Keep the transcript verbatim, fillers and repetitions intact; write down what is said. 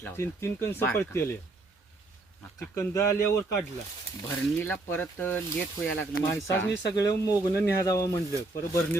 तीन तीन कणसं बारका. पडतेले. ती कंद आल्यावर काढला. भरणीला परत लेट व्हायला लागलं म्हणजे का? माणसाने सगळं मोगणं न्या जावं म्हणलं, परत भरणी.